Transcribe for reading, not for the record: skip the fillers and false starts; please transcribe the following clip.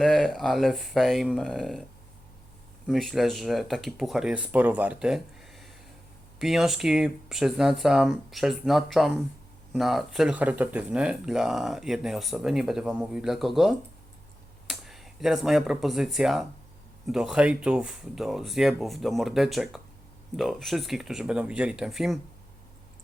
Ale Fame, myślę, że taki puchar jest sporo warty. Pieniążki przeznaczam na cel charytatywny dla jednej osoby. Nie będę Wam mówił dla kogo. I teraz moja propozycja do hejtów, do zjebów, do mordeczek, do wszystkich, którzy będą widzieli ten film.